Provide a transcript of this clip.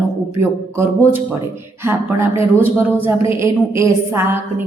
ઉપયોગ કરવો જ પડે. હા, પણ આપણે રોજબરોજ આપણે એનું એ શાકની.